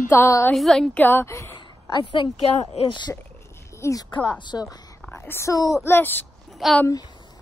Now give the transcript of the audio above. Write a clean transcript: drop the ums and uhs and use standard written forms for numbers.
I think he's class. So let's.